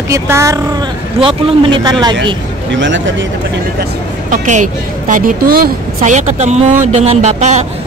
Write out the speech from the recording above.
Sekitar 20 menitan lagi. Di mana tadi tempat yang dekat? Oke, tadi tuh saya ketemu dengan Bapak.